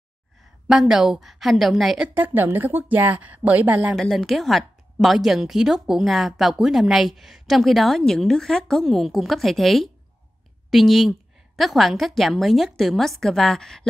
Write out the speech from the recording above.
Ban đầu, hành động này ít tác động đến các quốc gia bởi Ba Lan đã lên kế hoạch bỏ dần khí đốt của Nga vào cuối năm nay, trong khi đó những nước khác có nguồn cung cấp thay thế. Tuy nhiên, các khoản cắt giảm mới nhất từ Moscow.